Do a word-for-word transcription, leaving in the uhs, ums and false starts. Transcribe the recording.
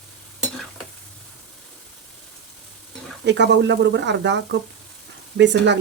एका बाउलला बरोबर अर्धा कप बेसन लागलं.